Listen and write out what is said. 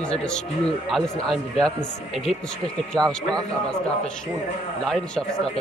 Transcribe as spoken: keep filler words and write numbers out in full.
So das Spiel alles in allem bewerten? Das Ergebnis spricht eine klare Sprache, aber es gab ja schon Leidenschaft, es gab ja